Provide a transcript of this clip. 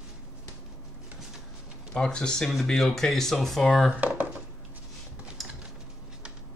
Boxes seem to be okay so far.